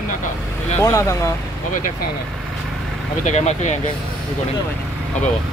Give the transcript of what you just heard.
कोण आसा हांगा? अबे तेका सांग, अबे तेका मातशें हें घे रिकॉर्डिंग. अबे.